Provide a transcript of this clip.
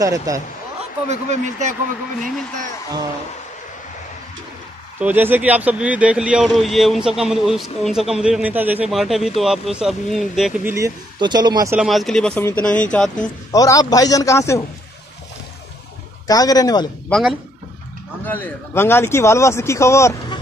रहता है? कभी कभी मिलता है, कभी कभी नहीं मिलता है। हाँ। तो जैसे कि आप सब भी देख लिया और ये उन सब का मुदीर नहीं था, जैसे मार्टे भी, तो आप सब देख भी लिए। तो चलो माशाअल्लाह आज के लिए बस हम इतना ही चाहते हैं। और आप भाईजान कहाँ से हो, कहाँ के रहने वाले? बंगाली? बंगाली की भालोबासी की खबर।